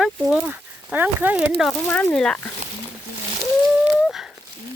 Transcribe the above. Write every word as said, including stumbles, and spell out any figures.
มันปูกำลังเคยเห็นดอกมันนี่ล่ะ อู้